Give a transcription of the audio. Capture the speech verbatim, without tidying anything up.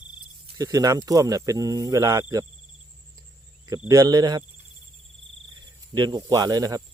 ก็คือน้ำท่วมเนี่ยเป็นเวลาเกือบ เกือบเดือนเลยนะครับ เดือนกว่าๆเลยนะครับ